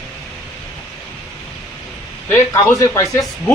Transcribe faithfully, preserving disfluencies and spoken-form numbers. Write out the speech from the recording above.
Te কাগজে পাইছে।